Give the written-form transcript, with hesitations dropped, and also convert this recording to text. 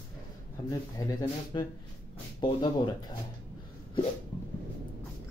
हमने पहले से ना उसमें पौधा बो रखा है।